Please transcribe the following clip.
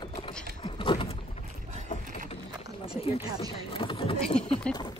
I love that you're capturing this.